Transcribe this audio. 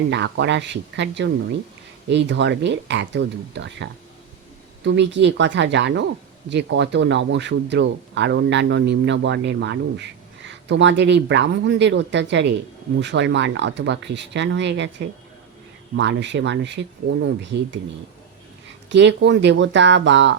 না করার শিক্ষার জন্যই এই ধর্মের এত দুর্দশা। তুমি কি কথা জানো যে কত নমশূদ্র আর অন্যান্য নিম্নবর্ণের মানুষ তোমাদের এই ব্রাহ্মণদের অত্যাচারে মুসলমান অথবা খ্রিস্টান হয়ে গেছে? মানুষে মানুষে কোনো ভেদ নেই। কে কোন দেবতা বা